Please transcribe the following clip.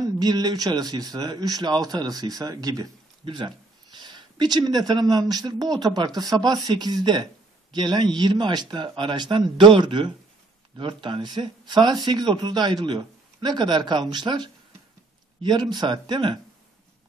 1 ile 3 arasıysa, 3 ile 6 arasıysa gibi. Güzel. Biçiminde tanımlanmıştır. Bu otoparkta sabah 8'de gelen 20 araçtan 4'ü, 4 tanesi saat 8.30'da ayrılıyor. Ne kadar kalmışlar? Yarım saat değil mi?